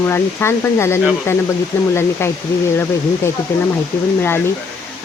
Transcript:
आणि छान पण झालं. निमित्तानं बघितलं मुलांनी काहीतरी वेगळं, वेगळी काहीतरी त्यांना माहिती पण मिळाली.